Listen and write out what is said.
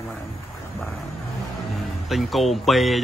បាន ទិញគោអំពេ។